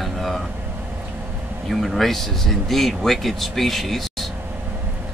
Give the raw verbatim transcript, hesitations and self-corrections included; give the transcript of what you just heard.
And uh, human race is indeed wicked species.